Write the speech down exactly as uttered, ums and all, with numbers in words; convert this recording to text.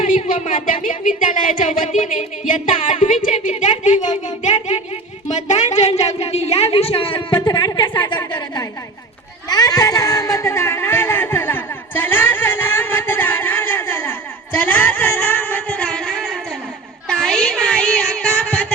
प्राथमिक व माध्यमिक विद्यालयाच्या वतीने इयत्ता आठवीचे विद्यार्थी व विद्यार्थिनी मतदान जनजागृती या विषयावर पथनाट्य सादर करत आहे. चला चला मतदानाला चला, चला चला मतदानाला चला, चला चला मतदानाला चला. ताई माई अक्का.